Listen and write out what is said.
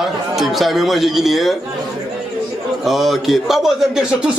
Ok, sa men manje ginen an. Ok. Pa poze m kesyon, tout.